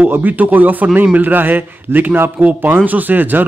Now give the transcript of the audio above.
अभी तो कोई ऑफर नहीं मिल रहा है, लेकिन आपको 500 से 1000।